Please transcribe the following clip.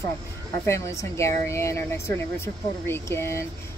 Our family was Hungarian, our next door neighbors were Puerto Rican.